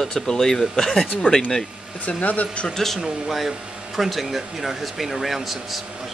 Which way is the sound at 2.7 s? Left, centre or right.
Centre.